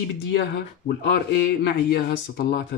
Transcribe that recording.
بدي إياها وال RA معي إياها هسه طلعتها.